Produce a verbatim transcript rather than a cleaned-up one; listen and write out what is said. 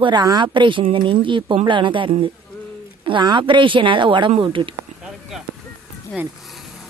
ஒரு ஆப்ரேஷன், இந்த நெஞ்சு பொம்பளை கணக்காக இருந்து ஆப்ரேஷனாக தான் உடம்பு விட்டுட்டு இவன்.